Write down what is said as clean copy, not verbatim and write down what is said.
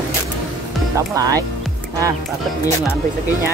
Đóng lại ha, và tất nhiên là anh Phi sẽ ký nháy.